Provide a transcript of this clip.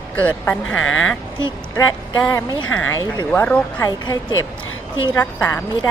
เกิดปัญหาที่แก้ไม่หายหรือว่าโรคภัยไข้เจ็บที่รักษาไม่ได้